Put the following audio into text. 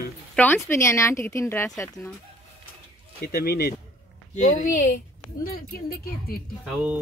France biryani ಆಂಟಿಗೆ ತಿಂದ್ರ ಸತ್ನ. ಇತ್ತ ಮೀನು. ಓವಿಯೇ. ಅವು.